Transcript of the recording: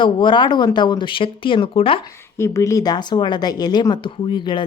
ಹೋರಾಡುವಂಥ ಒಂದು ಶಕ್ತಿಯನ್ನು ಕೂಡ ಈ ಬಿಳಿ ದಾಸವಾಳದ ಎಲೆ ಮತ್ತು ಹೂವುಗಳಲ್ಲಿ.